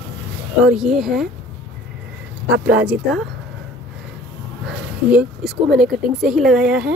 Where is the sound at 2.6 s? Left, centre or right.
Centre.